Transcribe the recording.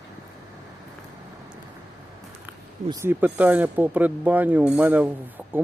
Усі питання по придбанню у мене в